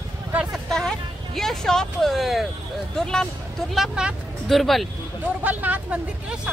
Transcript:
कर सकता है। ये शॉप दुर्लभनाथ मंदिर के।